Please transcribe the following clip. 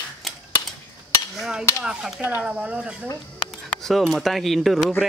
So మొత్తానికి into రూపురేఖ.